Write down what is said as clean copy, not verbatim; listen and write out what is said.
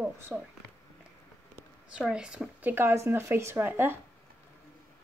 Oh, sorry. Sorry, I smacked you guys in the face right there.